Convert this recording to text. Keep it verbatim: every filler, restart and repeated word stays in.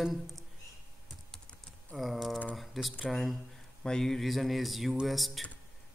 Uh, this time my region is U S.